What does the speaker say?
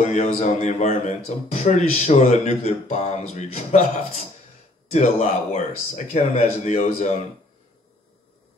The ozone, the environment. I'm pretty sure the nuclear bombs we dropped did a lot worse. I can't imagine the ozone.